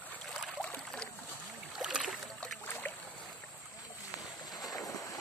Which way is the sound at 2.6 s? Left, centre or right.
Left.